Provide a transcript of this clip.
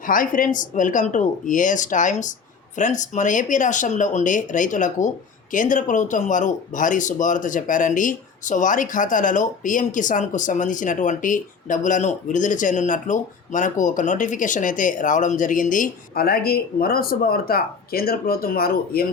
Hi friends, welcome to AS Times. Friends, మన AP రాష్ట్రంలో ఉండే రైతులకు కేంద్ర ప్రభుత్వం వారు భారీ శుభవార్త చెప్పారండి. సో వారి ఖాతాలలో పిఎం కిసాన్కు సంబంధించినటువంటి డబ్బులను విడుదల చేయనున్నట్లు మనకు ఒక నోటిఫికేషన్ అయితే రావడం జరిగింది. అలాగే మరో శుభవార్త, కేంద్ర ప్రభుత్వం వారు ఏం